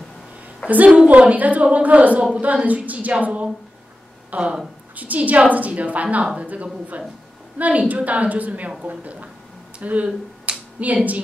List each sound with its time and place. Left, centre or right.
0.7 s a woman's voice: right
4.9 s a woman's voice: right